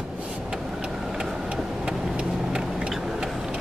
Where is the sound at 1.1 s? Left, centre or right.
Centre.